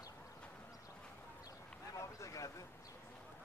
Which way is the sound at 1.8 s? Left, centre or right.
Left.